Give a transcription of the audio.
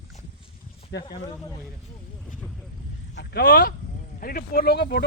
त्या कॅमेरा. का हो? अरे इथे पोर लोक फोटो.